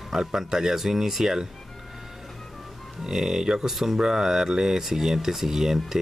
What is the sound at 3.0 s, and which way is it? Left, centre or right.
Speech, centre.